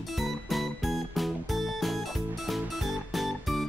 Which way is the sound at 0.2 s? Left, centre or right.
Centre.